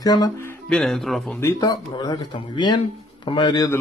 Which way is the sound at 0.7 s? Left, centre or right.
Centre.